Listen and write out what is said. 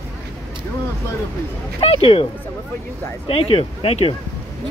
Give me a slider, please. Thank you. So for you guys. Thank you. Thank you.